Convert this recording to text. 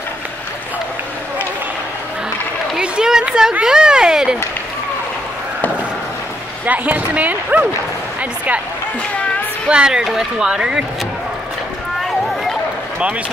You're doing so good. That handsome man? Ooh, I just got splattered with water. Mommy's